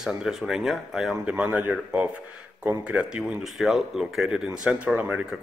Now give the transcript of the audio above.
Andres Ureña. I am the manager of Concreativo Industrial, located in Central America,